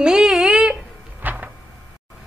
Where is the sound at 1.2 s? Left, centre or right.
Right.